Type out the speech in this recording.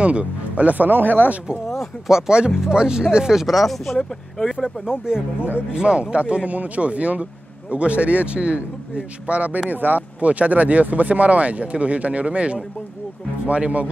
Olha só, não, relaxa, pô. Pode descer os braços. Eu falei pra, não beba, não beba. Irmão, tá todo mundo te ouvindo. Eu gostaria de te parabenizar. Pô, te agradeço. Você mora onde? Aqui no Rio de Janeiro mesmo? Moro em Bangu. Mora em Bangu.